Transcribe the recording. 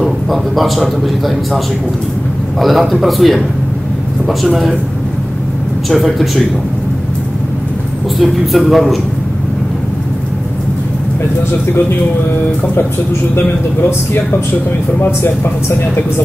Pan wybaczy, ale to będzie tajemnica naszej kuchni. Ale nad tym pracujemy. Zobaczymy, czy efekty przyjdą. Bo z tym w piłce bywa różnie. Panie trenerze, w tygodniu kontrakt przedłużył Damian Dąbrowski. Jak pan przyjął tę informację? Jak pan ocenia tego